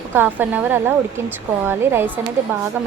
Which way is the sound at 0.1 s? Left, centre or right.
Centre.